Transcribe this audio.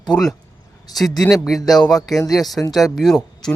સિદ્ધિને બિરદાવવા કેન્દ્રીય સંચાર બ્યુરો.